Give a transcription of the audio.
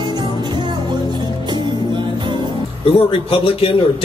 We weren't Republican or